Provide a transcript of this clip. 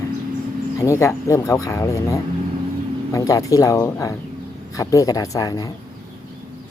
อันนี้ก็เริ่มขาวๆเลยเห็นไหม หลังจากที่เรา ขัดด้วยกระดาษทรายนะฮะ